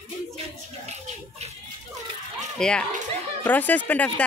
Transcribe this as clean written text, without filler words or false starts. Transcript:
Ya, proses pendaftaran.